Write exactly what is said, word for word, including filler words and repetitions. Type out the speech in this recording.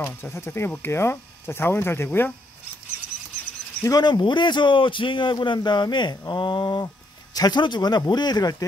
자, 살짝 당겨 볼게요. 자, 좌우는 잘 되고요. 이거는 모래에서 주행하고 난 다음에 어, 잘 털어주거나 모래에 들어갈 때.